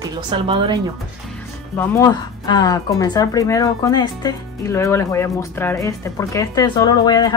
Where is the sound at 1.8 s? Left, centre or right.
Centre.